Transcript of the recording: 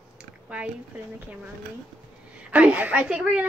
Why are you putting the camera on me? Alright, I think we're gonna